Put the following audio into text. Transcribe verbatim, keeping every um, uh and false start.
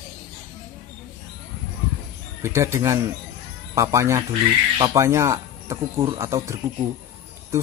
Beda dengan papanya dulu, papanya tekukur atau derkuku itu.